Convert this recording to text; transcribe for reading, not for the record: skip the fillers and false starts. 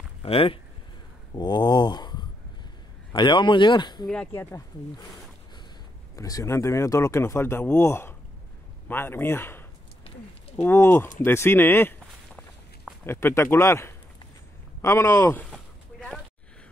A ver. ¡Wow! Allá vamos a llegar. Mira aquí atrás tuyo. Impresionante, mira todo lo que nos falta. ¡Wow! Madre mía. De cine, ¿eh? Espectacular. Vámonos.